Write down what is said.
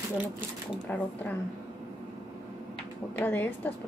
Yo no quise comprar otra de estas.